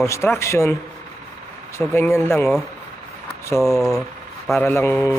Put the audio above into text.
Construction. So ganyan lang oh. So para lang.